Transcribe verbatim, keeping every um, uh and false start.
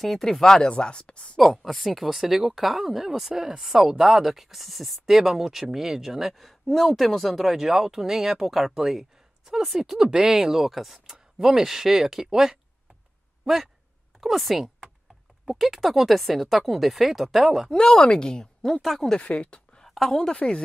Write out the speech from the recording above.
Entre várias aspas. Bom, assim que você liga o carro, né, você é saudado aqui com esse sistema multimídia, né? Não temos Android Auto nem Apple CarPlay. Você fala assim, tudo bem, Lucas, vou mexer aqui. Ué? Ué? Como assim? O que que tá acontecendo? Tá com defeito a tela? Não, amiguinho, não tá com defeito. A Honda fez